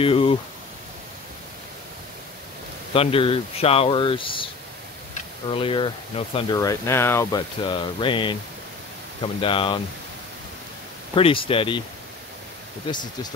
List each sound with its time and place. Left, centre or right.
0.0 s speech: left
2.9 s speech: left
5.5 s speech: left
11.1 s speech: left
12.8 s speech: centre